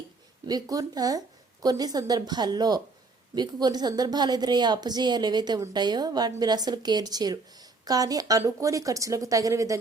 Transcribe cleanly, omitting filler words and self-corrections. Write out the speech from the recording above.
మీకున్న కొన్ని సందర్భాల్లో మీకు కొన్ని సందర్భాలు ఎదురయ్యే అపజయాలు ఏవైతే ఉంటాయో వాటిని మీరు అసలు కేర్ చేయరు. కానీ అనుకోని ఖర్చులకు తగిన విధంగా.